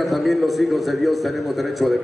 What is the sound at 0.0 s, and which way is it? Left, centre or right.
A man's voice, centre.